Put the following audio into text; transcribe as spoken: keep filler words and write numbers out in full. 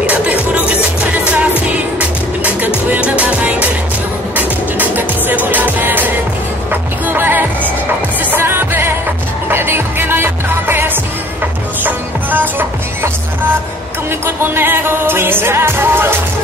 Mira, te juro que siempre es así. Yo nunca tuve una mala intención. Yo nunca quise burlarme de ti. Digo, ves, no se sabe. Un día digo que no, y otro que sí. Yo soy masoquista. Con mi cuerpo un egoísta.